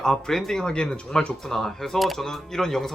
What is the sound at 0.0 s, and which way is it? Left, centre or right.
Speech, centre.